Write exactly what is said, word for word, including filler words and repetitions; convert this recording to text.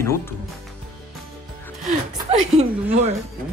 Minuto? Você tá rindo, amor?